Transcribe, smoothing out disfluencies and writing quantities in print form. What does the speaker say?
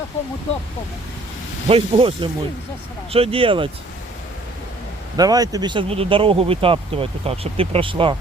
Такому топкому. Ой, боже мой. Сніг засрав. Что делать? Давай тобі сейчас буду дорогу витаптувати отак, щоб ти пройшла.